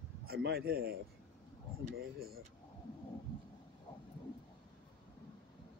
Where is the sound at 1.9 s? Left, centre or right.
Right.